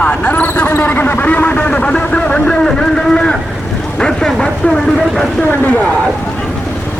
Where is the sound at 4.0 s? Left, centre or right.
Centre.